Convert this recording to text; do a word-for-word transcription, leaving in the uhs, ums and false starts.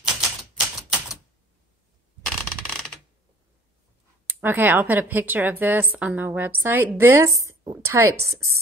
Okay, I'll put a picture of this on the website. This types